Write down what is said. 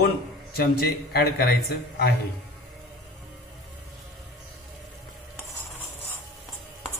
2 चमचे ॲड करायचं आहे.